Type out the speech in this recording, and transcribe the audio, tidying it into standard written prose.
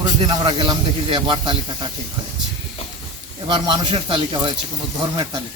পরের দিন আমরা গেলাম, দেখি যে এবার তালিকাটা ঠিক হয়েছে, এবার মানুষের তালিকা হয়েছে, কোনো ধর্মের তালিকা।